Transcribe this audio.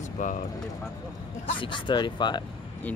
It's about 6:35 in.